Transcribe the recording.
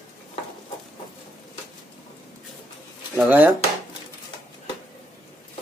लगाया।